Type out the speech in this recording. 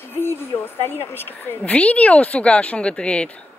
Videos, Darlene hat mich gefilmt. Videos sogar schon gedreht.